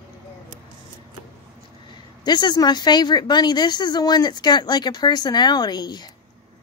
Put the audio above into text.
This is my favorite bunny. This is the one that's got like a personality.